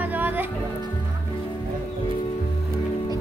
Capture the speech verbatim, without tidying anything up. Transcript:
જવા દે.